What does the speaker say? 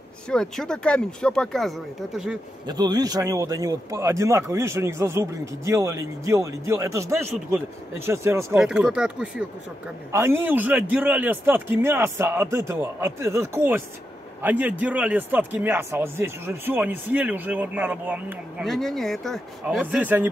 Все, это чудо-камень, все показывает. Это же... Я тут, видишь, они вот одинаково, видишь, у них зазубринки делали, не делали, делали. Это же знаешь, что такое? Я сейчас тебе рассказал. Это кто-то откусил кусок камня. Они уже отдирали остатки мяса от этого, от этой кость. Они отдирали остатки мяса. Вот здесь уже все, они съели, уже вот надо было. Не-не-не, это... А вот здесь они.